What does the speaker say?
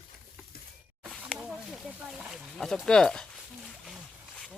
Asok ke.